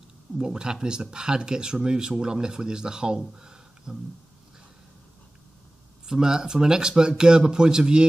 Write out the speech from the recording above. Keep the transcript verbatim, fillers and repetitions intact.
What would happen is the pad gets removed, so all I'm left with is the hole. Um, from a, from an expert Gerber point of view,